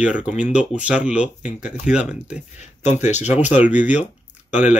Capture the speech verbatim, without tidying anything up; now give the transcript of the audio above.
Yo recomiendo usarlo encarecidamente. Entonces, si os ha gustado el vídeo, dale like.